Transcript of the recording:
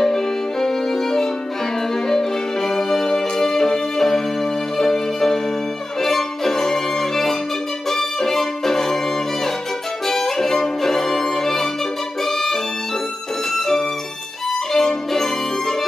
(no speech)